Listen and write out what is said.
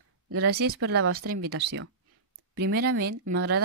Gràcies per la vostra invitació. Primerament, m'agrada.